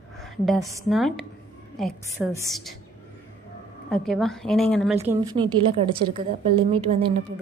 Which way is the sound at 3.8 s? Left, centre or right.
Centre.